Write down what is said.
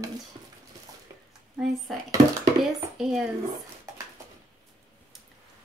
Let me see. This is